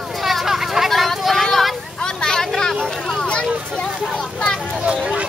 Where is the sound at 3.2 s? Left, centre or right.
Left.